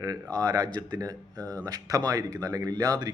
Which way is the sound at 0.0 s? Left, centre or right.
Right.